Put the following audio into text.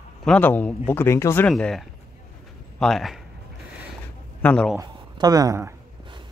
この後も僕勉強するんで、はい。なんだろう。多分、